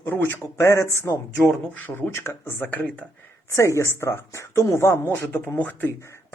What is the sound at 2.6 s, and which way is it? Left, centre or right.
Speech, left.